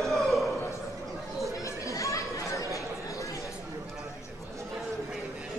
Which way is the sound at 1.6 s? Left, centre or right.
Left.